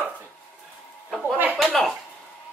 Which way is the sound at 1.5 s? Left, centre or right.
Centre.